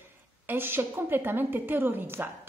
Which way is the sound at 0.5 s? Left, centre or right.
Right.